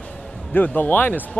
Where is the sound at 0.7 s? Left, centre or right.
Left.